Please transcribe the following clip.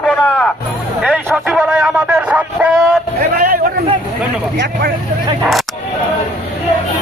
না। এই সচিবালয় আমাদের সম্পদ।